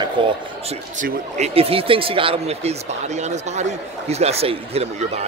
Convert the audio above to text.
Call. See, if he thinks he got him with his body on his body, he's got to say, you hit him with your body.